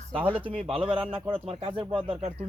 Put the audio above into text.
তাহলে তুমি ভালোভাবে রান্না করো, তোমার কাজের বড় দরকার। তুমি।